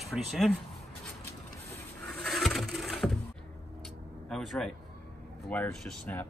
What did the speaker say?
Pretty soon. I was right. The wires just snapped.